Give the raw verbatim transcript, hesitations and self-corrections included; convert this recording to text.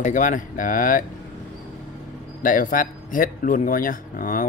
Đây các bác này, đấy. Đậy vào phát hết luôn các bác nhá. Đó.